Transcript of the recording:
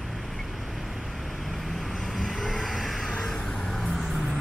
(no speech)